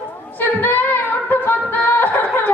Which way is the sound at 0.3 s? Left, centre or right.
Left.